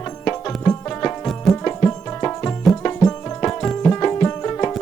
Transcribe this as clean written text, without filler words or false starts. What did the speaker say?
(no speech)